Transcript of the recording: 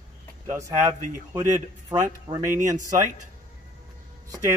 Does have the hooded front Romanian sight.